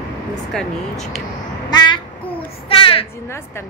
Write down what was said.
На скамеечке. Позади нас там.